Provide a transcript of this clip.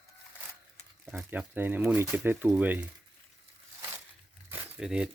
ปากจับใส่ในหมู่นี้เก็บใส่ตู้ไว้ ไปเฮ็ด